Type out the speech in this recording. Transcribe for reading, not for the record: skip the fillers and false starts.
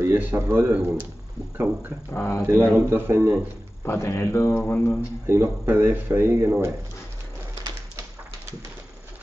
Y desarrollo es uno. Busca, busca. Tiene la contraseña ahí. Para tenerlo cuando. Hay unos PDF ahí que no ves.